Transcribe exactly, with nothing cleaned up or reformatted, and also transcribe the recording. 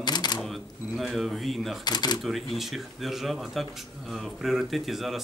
На війнах на території інших держав, а також в пріоритеті зараз.